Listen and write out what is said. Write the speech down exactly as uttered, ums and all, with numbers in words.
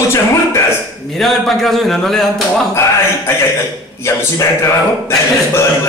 Muchas multas. Mira a ver, Pancracio, si no, no le dan trabajo. Ay, ay, ay, ay. ¿Y a mí sí me dan trabajo? Ay, yo les puedo ayudar.